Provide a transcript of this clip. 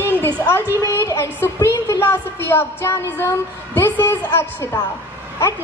This ultimate and supreme philosophy of Jainism, this is Akshita. At